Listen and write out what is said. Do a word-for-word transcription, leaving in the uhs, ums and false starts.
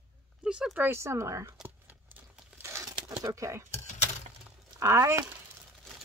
These look very similar. That's okay. I